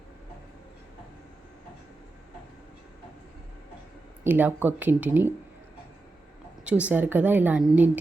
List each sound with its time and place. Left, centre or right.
4.2 s speech: centre
6.7 s a woman's voice: centre